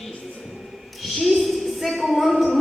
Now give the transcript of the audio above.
6 секунд.